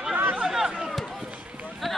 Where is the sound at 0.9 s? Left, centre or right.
Centre.